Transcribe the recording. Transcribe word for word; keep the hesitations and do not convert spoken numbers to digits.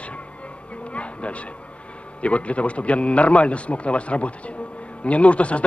Дальше. И вот для того, чтобы я нормально смог на вас работать, мне нужно создать...